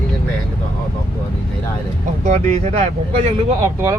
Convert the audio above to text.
นี่แรงๆก็ต้องออกตัวดีใช้ได้เลย ออกตัวดีใช้ได้ ผมก็ยังนึกว่าออกตัวแล้ว